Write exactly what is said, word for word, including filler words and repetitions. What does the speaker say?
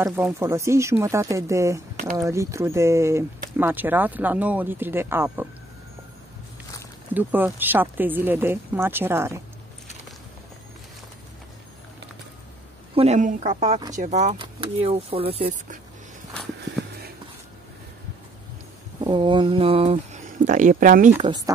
Vom folosi jumătate de uh, litru de macerat la nouă litri de apă, după șapte zile de macerare. Punem un capac ceva, eu folosesc un, da, e prea mic ăsta.